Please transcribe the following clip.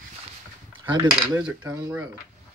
How does a lizard tongue roll?